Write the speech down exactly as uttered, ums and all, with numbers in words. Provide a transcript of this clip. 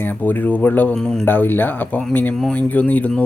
അപ്പോൾ ഒരു രൂപയുള്ള ഒന്നും ഉണ്ടാവില്ല. അപ്പോൾ മിനിമം എനിക്കൊന്ന് ഇരുന്നൂറ്.